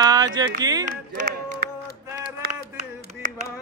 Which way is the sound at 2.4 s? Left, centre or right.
Right.